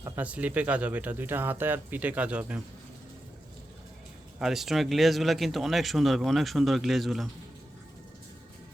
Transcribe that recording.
আপনার স্লিপে কাজ হবে এটা, দুইটা হাতায় আর পিঠে কাজ হবে। আর স্টোনের গ্লেজগুলো কিন্তু অনেক সুন্দর হবে, অনেক সুন্দর গ্লেজগুলো।